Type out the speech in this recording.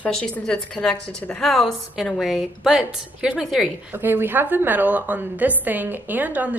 Especially since it's connected to the house in a way. But here's my theory. Okay, we have the metal on this thing and on the